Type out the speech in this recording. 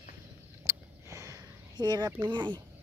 Hirap na nga eh.